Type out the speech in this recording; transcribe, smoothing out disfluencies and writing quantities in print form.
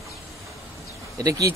এটা কি?